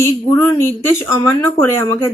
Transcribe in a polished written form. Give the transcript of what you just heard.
গুরুর নির্দেশ অমান্য করে আমাকে।